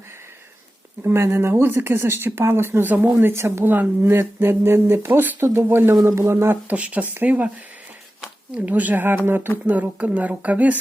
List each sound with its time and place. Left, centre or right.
1.0 s speech: right
5.9 s speech: right
6.7 s speech: centre